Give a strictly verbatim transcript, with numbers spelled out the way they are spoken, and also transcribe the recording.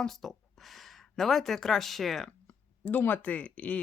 Стоп. Давайте краще думати і.